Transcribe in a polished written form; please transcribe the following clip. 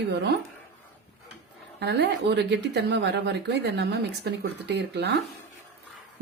வரும். அதனால் ஒரு கெட்டித்தன்மை வர வரைக்கும் இதை நம்ம மிக்ஸ் பண்ணி கொடுத்துட்டே இருக்கலாம்.